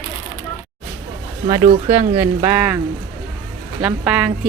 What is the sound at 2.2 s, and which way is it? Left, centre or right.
Speech, centre.